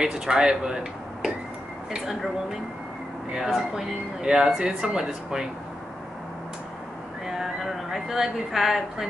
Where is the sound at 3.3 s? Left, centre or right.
Centre.